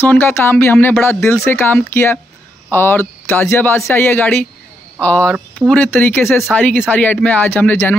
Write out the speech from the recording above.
का काम भी हमने बड़ा दिल से काम किया और गाज़ियाबाद से आई है गाड़ी और पूरे तरीके से सारी की सारी आइटमें आज हमने।